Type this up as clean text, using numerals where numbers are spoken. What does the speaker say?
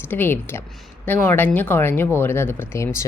വേവിക്കാം. ഇതങ്ങ് ഉടഞ്ഞ് കുഴഞ്ഞു പോരുത്, അത് പ്രത്യേകം.